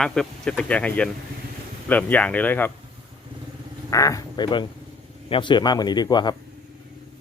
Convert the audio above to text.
างปุ๊บเช็ดตะแกรงให้เย็น เริ่มย่างได้เลยครับ ไปเบิ้ง แนวเสือมากเหมือนนี้ดีกว่าครับ